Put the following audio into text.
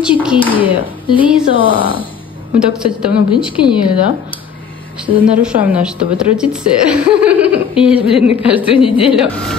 Блинчики! Лиза! Мы так, кстати, давно блинчики не ели, да? Что-то нарушаем наши с тобой традиции. Есть блины каждую неделю.